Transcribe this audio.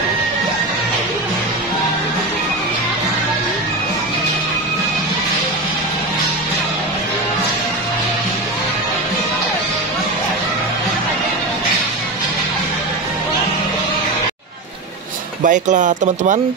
Baiklah teman-teman,